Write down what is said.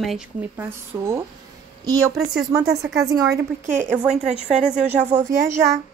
Médico me passou. E eu preciso manter essa casa em ordem porque eu vou entrar de férias e eu já vou viajar.